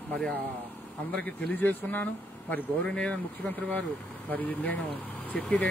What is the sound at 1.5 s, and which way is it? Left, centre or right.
Speech, left.